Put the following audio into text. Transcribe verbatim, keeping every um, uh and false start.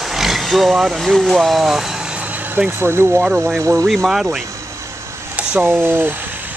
Drill out a new uh, thing for a new water line. We're remodeling. So.